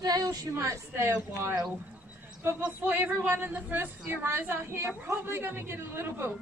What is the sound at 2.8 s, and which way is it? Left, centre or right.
A man's voice, right.